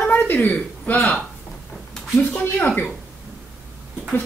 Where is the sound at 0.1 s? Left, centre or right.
Left.